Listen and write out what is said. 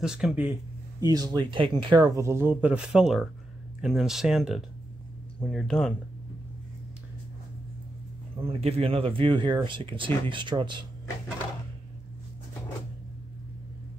This can be easily taken care of with a little bit of filler and then sanded when you're done. I'm going to give you another view here so you can see these struts.